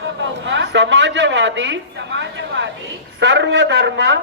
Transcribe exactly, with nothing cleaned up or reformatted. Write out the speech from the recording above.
ಸಮಾಜವಾದಿ, ಸಮಾಜವಾದಿ, ಸರ್ವಧರ್ಮ.